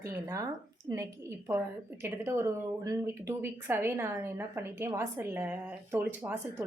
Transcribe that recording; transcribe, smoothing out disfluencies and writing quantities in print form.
பார்த்தீங்கன்னா இன்றைக்கி இப்போ கிட்டத்தட்ட ஒரு 1 வீக் 2 வீக்ஸாகவே நான் என்ன பண்ணிட்டேன், வாசலில் வாசல்.